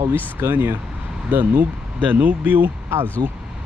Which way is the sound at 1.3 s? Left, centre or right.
Right.